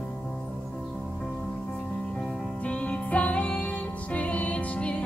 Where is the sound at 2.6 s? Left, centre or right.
Left.